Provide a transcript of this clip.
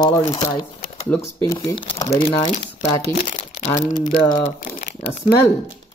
Smaller in size, looks pinky, very nice packing, and smell.